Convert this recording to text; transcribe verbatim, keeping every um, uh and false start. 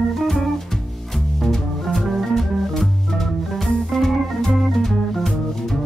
(no speech)